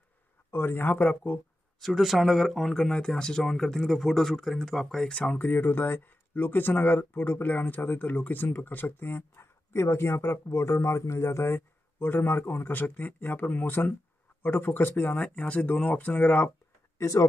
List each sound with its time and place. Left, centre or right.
0.5 s speech: left
2.0 s speech: centre
5.0 s speech: centre
5.4 s speech: left
11.5 s speech: left